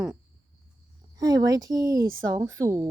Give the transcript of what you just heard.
ให้ไว้ที่20